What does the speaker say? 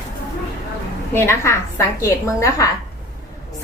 นี่นะคะ สังเกตเบิ่งนะคะ